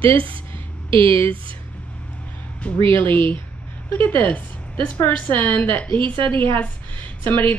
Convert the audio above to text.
This is really, look at this. This person that he said he has somebody.